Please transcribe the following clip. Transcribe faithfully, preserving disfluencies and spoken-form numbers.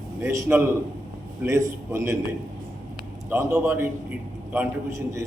National place పొందింది. దాంతోపాటు contribution చేసి.